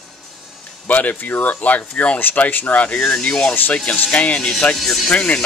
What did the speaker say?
But if you're on a station right here and you want to seek and scan, you take your tuning